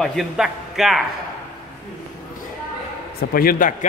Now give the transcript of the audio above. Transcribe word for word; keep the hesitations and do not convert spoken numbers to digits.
Pajero Dakar. Essa Pajero Dakar.